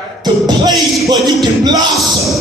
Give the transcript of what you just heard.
The place where you can blossom.